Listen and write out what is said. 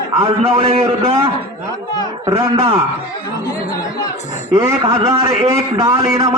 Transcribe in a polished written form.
अंजनावळे विरुद्ध रंडा. 1001 ढाल इनाम.